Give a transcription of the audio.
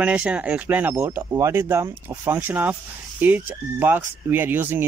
Explain about what is the function of each box we are using.